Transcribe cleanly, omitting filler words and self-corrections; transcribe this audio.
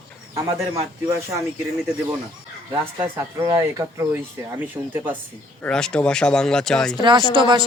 আমাদের মাতৃভাষা আমি কেড়ে নিতে দেব না। রাস্তায় ছাত্ররা একত্র হইছে, আমি শুনতে পাচ্ছি। রাষ্ট্রভাষা বাংলা চাই। রাষ্ট্রভাষা।